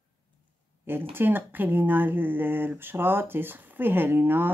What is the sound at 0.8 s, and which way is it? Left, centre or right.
Speech, right.